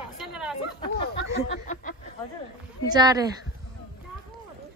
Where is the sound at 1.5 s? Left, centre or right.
Left.